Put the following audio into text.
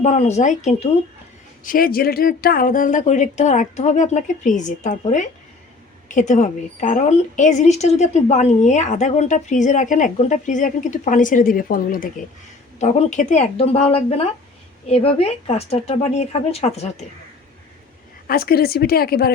বানানো যায়, কিন্তু সেই জেলাটিনটা আলাদা আলাদা করে রাখতে হবে আপনাকে ফ্রিজে, তারপরে খেতে হবে। কারণ এই জিনিসটা যদি আপনি বানিয়ে আধা ঘন্টা ফ্রিজে রাখেন, 1 ঘন্টা ফ্রিজে রাখেন, কিন্তু পানি ছেড়ে দিবে ফলগুলো থেকে, তখন খেতে একদম ভালো লাগবে না। এভাবে কাস্টার্ডটা বানিয়ে খাবেন সাথে সাথে। আজকের রেসিপিটা একেবারে।